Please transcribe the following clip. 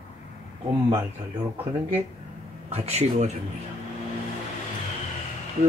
꽃말들 이렇게 하는 게 같이 이루어집니다.